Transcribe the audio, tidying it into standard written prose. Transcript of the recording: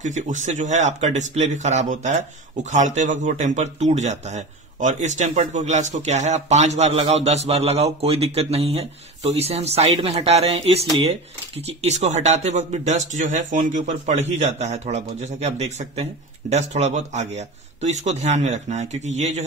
क्योंकि उससे जो है आपका डिस्प्ले भी खराब होता है, उखाड़ते वक्त वो टेम्पर टूट जाता है। और इस टेम्पर्ड को ग्लास को क्या है, आप 5 बार लगाओ, 10 बार लगाओ, कोई दिक्कत नहीं है। तो इसे हम साइड में हटा रहे हैं इसलिए क्योंकि इसको हटाते वक्त भी डस्ट जो है फोन के ऊपर पड़ ही जाता है थोड़ा बहुत, जैसा कि आप देख सकते हैं डस्ट थोड़ा बहुत आ गया। तो इसको ध्यान में रखना है क्योंकि ये जो है।